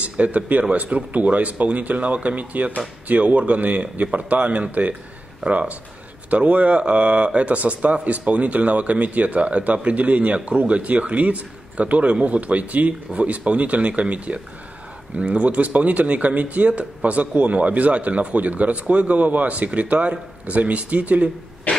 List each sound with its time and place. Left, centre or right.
0.0 s speech: right